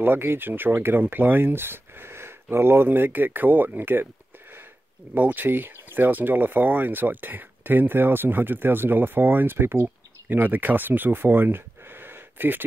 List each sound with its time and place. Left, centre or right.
0.0 s speech: right
5.1 s speech: right